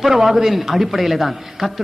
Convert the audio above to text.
ஒப்புரவாகுதலின் அடிப்படையில தான் கர்த்தர்.